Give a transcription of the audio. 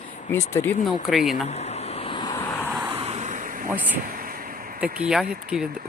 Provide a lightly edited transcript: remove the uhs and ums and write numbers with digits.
Місто Рівне, Україна. Ось такі ягідки.